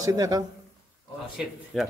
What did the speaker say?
Kalsitnya, Kang. Kalsit. Ya.